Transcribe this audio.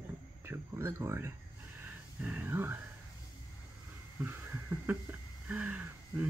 Droop over the cord. There you go.